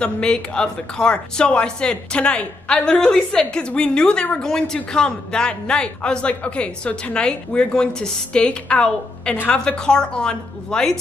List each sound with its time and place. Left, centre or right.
0.0 s speech: centre